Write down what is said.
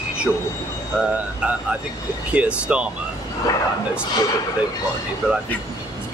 Sure. I think Keir Starmer, I'm no supporter of the Labour Party, but I think he's